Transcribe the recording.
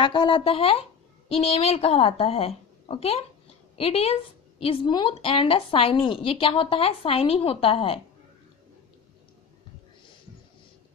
कहलाता है? इनेमल कहलाता है। Okay, it is smooth and shiny. ये क्या होता है? शाइनी होता है।